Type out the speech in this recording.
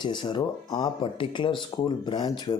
చేశారో ఆ particular school branch.